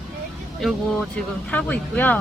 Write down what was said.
요거 지금 타고 있고요.